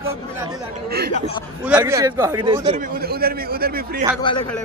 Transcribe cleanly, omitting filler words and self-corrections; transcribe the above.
उधर भी इसको हक दे, उधर भी फ्री हक वाले खड़े।